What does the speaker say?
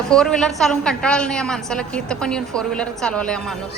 Four wheeler चालवून कंटाळा आला नाही या माणसाला की इथं पण येऊन फोर व्हीलर चालवायला या माणूस.